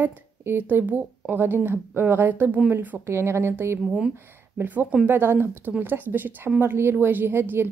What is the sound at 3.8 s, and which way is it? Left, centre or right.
Speech, centre.